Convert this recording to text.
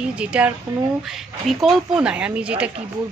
যেটার কোনো বিকল্প নাই। আমি যেটা কি বলবো।